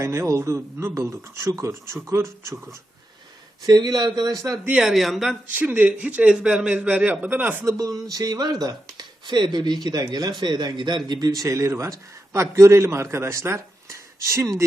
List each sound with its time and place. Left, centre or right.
0.0 s speech: right
3.6 s speech: right
4.8 s speech: centre
5.5 s a man's voice: right
7.6 s speech: right
9.0 s speech: right
11.4 s a man's voice: right